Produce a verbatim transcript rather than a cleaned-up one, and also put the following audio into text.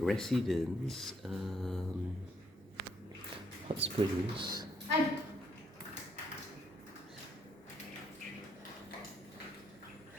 Residence, um, Hot Springs. Ay.